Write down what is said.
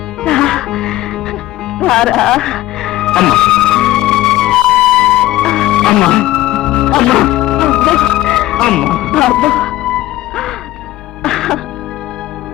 రారా. అమ్మా, అమ్మా, అమ్మా, అమ్మా. బాబు.